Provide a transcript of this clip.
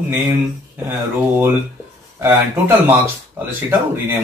Name, roll and total marks, তাহলে সেটাও rename.